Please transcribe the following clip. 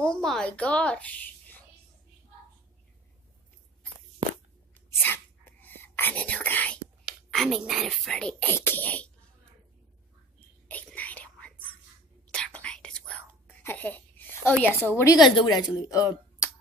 Oh my gosh. Sup? I'm the new guy. I'm Ignited Freddy, aka Ignited Ones. Dark Light as well. Oh yeah, so what are you guys doing actually?